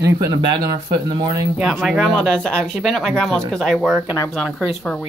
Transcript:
And you putting a bag on her foot in the morning? Yeah, my grandma does. She's been at my grandma's because I work and I was on a cruise for a week.